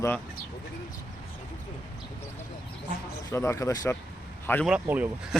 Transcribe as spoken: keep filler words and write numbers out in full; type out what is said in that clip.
Şurada arkadaşlar Hacı Murat mı oluyor bu?